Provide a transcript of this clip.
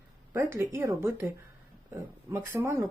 Петлі і робити максимально.